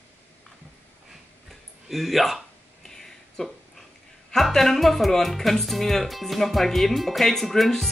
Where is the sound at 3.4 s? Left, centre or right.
Centre.